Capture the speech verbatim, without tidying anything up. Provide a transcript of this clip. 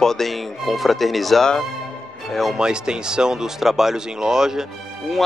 Podem confraternizar, é uma extensão dos trabalhos em loja. Um.